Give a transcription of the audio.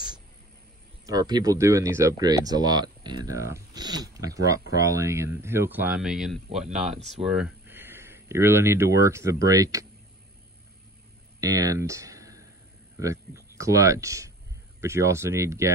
Or people doing these upgrades a lot, and like rock crawling and hill climbing and whatnots, where you really need to work the brake and the clutch, but you also need